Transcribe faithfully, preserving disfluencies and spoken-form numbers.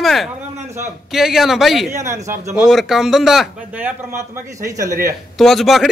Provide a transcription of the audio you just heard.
राम राम नान साहब। क्या गया ना भाई? बढ़िया नान साहब जमा। और काम धंधा? बस दया परमात्मा की सही चल रही है। तो आज बाखड़ी।